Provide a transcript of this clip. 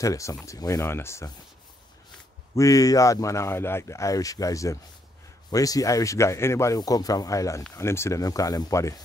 Tell you something, we don't understand. We yard man are like the Irish guys them. When you see Irish guy, anybody who come from Ireland and them see them, them call them Paddy.